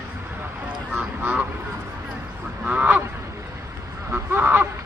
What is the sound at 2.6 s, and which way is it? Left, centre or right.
Honk, right.